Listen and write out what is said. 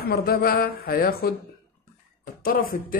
الأحمر ده بقى هياخد الطرف التاني.